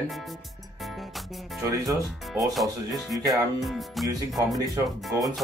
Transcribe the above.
Chorizos or sausages. I'm using combination of Goan